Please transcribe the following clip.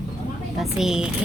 Kasi.